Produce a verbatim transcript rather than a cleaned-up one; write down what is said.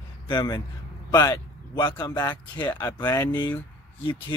Filming. But welcome back to a brand new YouTube.